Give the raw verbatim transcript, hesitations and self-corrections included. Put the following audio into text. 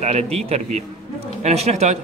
على D تربيع. أنا شو نحتاج؟